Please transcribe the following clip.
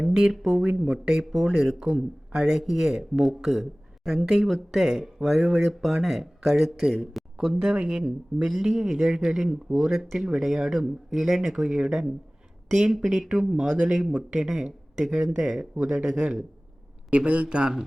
பன்னீர் பூவின் மொட்டை போல் இருக்கும் அழகிய மூக்கு, சங்கை ஒத்த வழுவழுப்பான கழுத்து, குந்தவையின் மெல்லிய இதழ்களின் ஓரத்தில் விளையாடும் இளநகையுடன் தேன் பிடிற்றும் மாதுளை மொட்டென திகழ்ந்த உதடுகள். இவள்தான்.